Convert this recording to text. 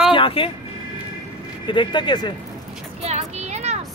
आंखें ये देखता कैसे? इसकी आंखें है ना।